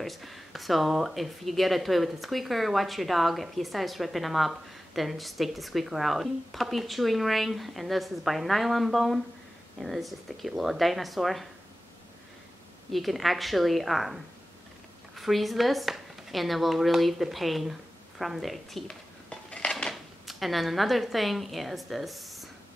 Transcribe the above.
So if you get a toy with a squeaker, watch your dog. If he starts ripping them up, then just take the squeaker out. Puppy chewing ring, and this is by Nylonbone, and it's just a cute little dinosaur. You can actually freeze this, and it will relieve the pain from their teeth. And then another thing is this.